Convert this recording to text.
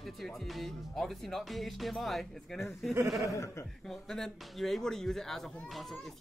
To your TV, obviously not via HDMI. It's gonna be, and then you're able to use it as a home console if